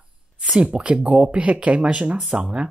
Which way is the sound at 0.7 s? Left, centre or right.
Right.